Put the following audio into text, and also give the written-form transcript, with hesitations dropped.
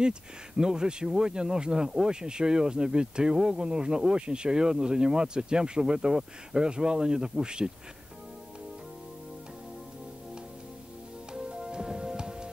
Но уже сегодня нужно очень серьезно бить тревогу, нужно очень серьезно заниматься тем, чтобы этого развала не допустить.